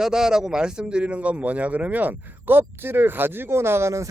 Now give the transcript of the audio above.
라고 말씀드리는 건 뭐냐 그러면 껍질을 가지고 나가는.